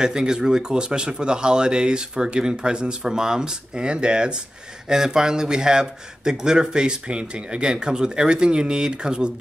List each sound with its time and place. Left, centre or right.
0.0 s speech: centre